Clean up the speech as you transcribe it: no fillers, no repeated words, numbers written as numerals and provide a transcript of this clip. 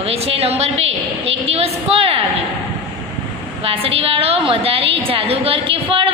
હવે છે નંબર 2, એક દિવસ કોણ આવ્યું? વાંસળીવાળો, મદારી, જાદુગર કે ફળ?